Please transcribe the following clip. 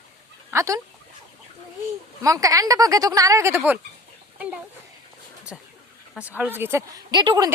आतून. मग काय अंडा बघ घेतो का नारळ घेतो, बोल. चल, असं हळूच घे. चल, गेट उघडून.